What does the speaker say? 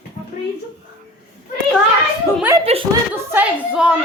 Так, ну ми пішли до сейф зони.